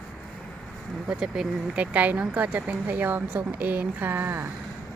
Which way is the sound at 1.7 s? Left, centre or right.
Right.